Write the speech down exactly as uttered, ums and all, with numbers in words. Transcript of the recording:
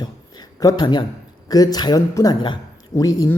그렇다면 그 자연뿐 아니라 우리 인